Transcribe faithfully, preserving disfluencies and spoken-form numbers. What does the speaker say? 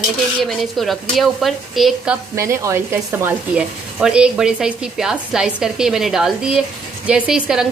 के लिए मैंने इसको रख दिया ऊपर। एक कप मैंने ऑयल का इस्तेमाल किया है और एक बड़े साइज़ की प्याज स्लाइस करके मैंने डाल दी है। जैसे ही इसका रंग।